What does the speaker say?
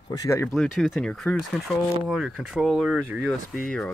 Of course, you got your Bluetooth and your cruise control, all your controllers, your USB, your